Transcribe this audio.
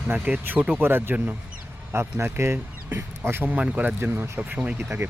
আপনাকে ছোট করার জন্য, আপনাকে অসম্মান করার জন্য সবসময় কি থাকে?